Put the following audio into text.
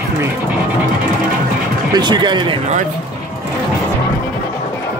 Me. Make sure you get it in, all right?